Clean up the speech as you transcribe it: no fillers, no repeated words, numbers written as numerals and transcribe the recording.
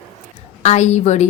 आई, वडील.